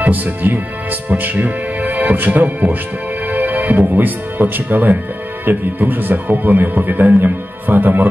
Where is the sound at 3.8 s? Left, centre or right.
Right.